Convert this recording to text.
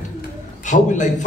How will I